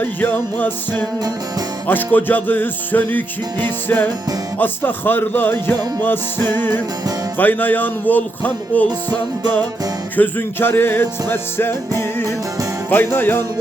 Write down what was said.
Harlayamazsın. Aşk ocağı sönük ise asla harlayamazsın. Kaynayan volkan olsan da közün kar etmez senin. Kaynayan.